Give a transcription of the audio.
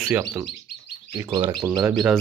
Su yaptım ilk olarak bunlara. Biraz.